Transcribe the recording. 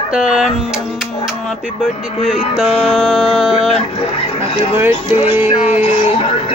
Ethan. Happy birthday, Kuya Ethan. Happy birthday.